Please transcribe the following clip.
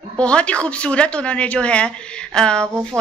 बहुत ही खूबसूरत उन्होंने जो है वो।